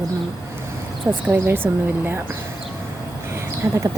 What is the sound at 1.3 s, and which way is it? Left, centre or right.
Speech, right.